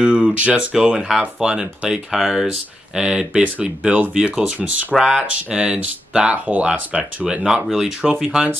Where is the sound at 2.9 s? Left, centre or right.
Centre.